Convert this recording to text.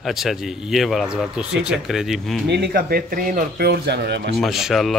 अच्छा जी, ये वाला जरा दोस्तों चेक करें जी। नीली का बेहतरीन और प्योर जानवर है। माशाल्लाह।